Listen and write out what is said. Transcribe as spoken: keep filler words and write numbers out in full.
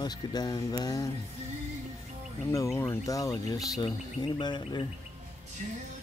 Muscadine vine. I'm no ornithologist, so anybody out there?